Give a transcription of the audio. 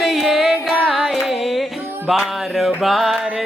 ये गाए बार बार.